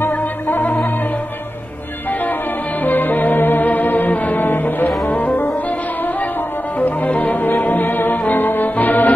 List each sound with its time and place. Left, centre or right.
0.1 s music: left
2.8 s music: left
6.8 s music: left